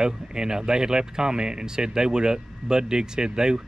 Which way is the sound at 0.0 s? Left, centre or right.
Right.